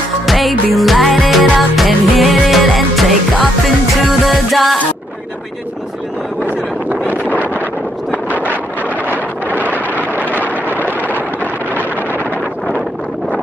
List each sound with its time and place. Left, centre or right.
0.3 s music: centre
9.0 s wind noise: right
10.2 s vehicle: left